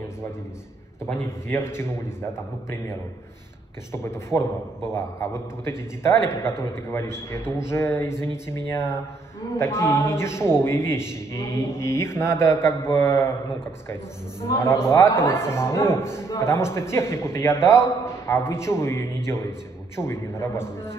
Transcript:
Разводились, чтобы они вверх тянулись, да, там, ну, к примеру, чтобы эта форма была. А вот эти детали, про которые ты говоришь, это уже, извините меня, такие недешевые вещи, и их надо как бы, ну, как сказать, нарабатывать самому, потому что технику-то я дал, а вы что вы ее не делаете? Что вы ее не нарабатываете?